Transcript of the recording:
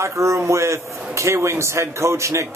Locker room with K-Wings head coach Nick.